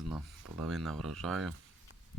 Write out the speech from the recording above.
Половина врожаю.